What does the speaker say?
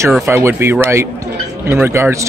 Sure if I would be right in regards